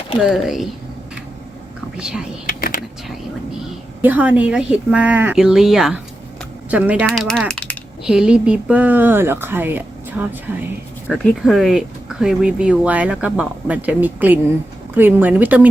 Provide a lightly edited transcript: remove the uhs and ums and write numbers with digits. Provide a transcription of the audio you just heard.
เลย ของพี่ชัยมาใช้วันนี้ ยี่ห้อนี้ก็ฮิตมาก Ilia จำไม่ได้ว่า Hailey Bieber หรือใครอะชอบใช้ แต่ที่เคยรีวิวไว้แล้วก็บอกมันจะมีกลิ่นเหมือนวิตามิน